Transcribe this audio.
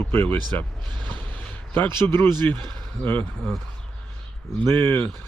Вчепилися. Так що, друзі, не